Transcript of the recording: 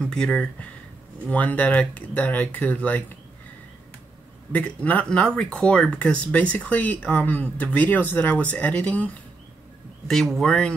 Computer, one that I could like not record, because basically the videos that I was editing, they weren't.